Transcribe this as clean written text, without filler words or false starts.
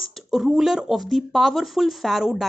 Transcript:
Ruler of the powerful Pharaoh.